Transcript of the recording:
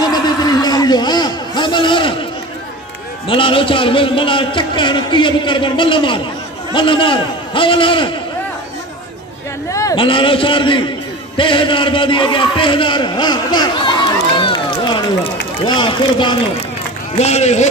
محمد ادريس لغاري جو. ها ها ملهار ملهار هوشيار ملهار چڪ هڻ ڪيئن به ڪر پر ملهه مار ملهه مار. ها ملهار ملهار هوشيار ٿي. 3000 بازي اڳيان 3000. ها واه واه واه واه قربانو واه ري.